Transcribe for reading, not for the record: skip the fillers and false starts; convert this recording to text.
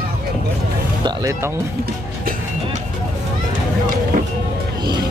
Tak letong.